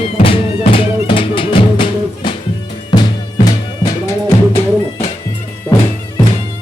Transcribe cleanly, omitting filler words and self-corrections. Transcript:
Takılardan dolayı çok teşekkür ediyoruz. Buraylar doğru mu? Tamam.